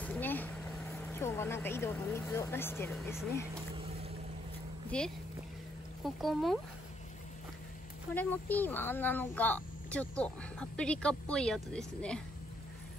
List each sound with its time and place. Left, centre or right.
0.0 s speech: centre
3.7 s boat: centre
4.9 s speech: centre
8.1 s speech: centre